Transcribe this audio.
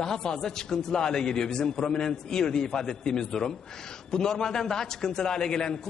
Daha fazla çıkıntılı hale geliyor. Bizim prominent ear diye ifade ettiğimiz durum. Bu normalden daha çıkıntılı hale gelen